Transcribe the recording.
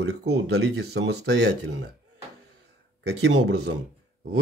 Легко удалить и самостоятельно. Каким образом?